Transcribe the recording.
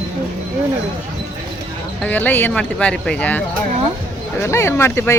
ಇವು ನೋಡಿ. ಅವೆಲ್ಲ ಏನು ಮಾಡ್ತಿ ಬಾರಿಪ್ಪ ಈಗ? ಅವೆಲ್ಲ ಏನು ಮಾಡ್ತಿ ಬಾ.